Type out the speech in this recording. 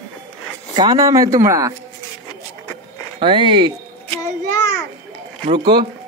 क्या नाम है तुम्हारा? रुको।